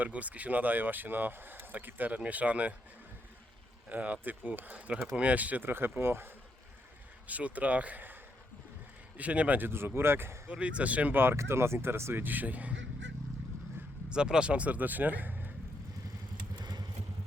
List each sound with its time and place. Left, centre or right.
0.0 s speech: centre
3.8 s speech: centre
7.3 s speech: centre
9.1 s speech: centre
10.5 s speech: centre
14.1 s speech: centre
16.6 s motorcycle: right